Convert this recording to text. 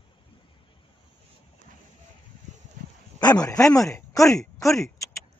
Vai amore, corri, corri.